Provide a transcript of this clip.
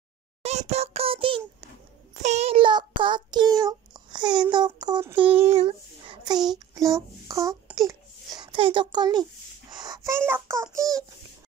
Fedocotil, Felocotil, Fedocotil, Felocotil, Fedocolil, Felocotil.